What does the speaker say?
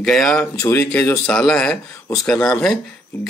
गया झूरी के जो साला है उसका नाम है।